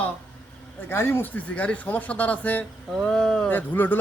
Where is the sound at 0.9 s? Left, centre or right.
Left.